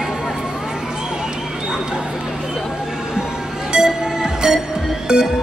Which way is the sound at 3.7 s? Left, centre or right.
Right.